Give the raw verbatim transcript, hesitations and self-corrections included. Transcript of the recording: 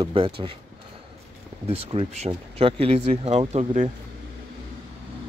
Better description. Čakaj, Lizi, avto gre.